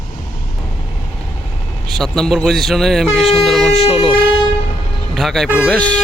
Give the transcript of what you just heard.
7 নম্বর পজিশনে এমভি সুন্দরবন 16 ঢাকায় প্রবেশ।